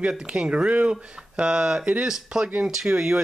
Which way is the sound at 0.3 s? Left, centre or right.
Right.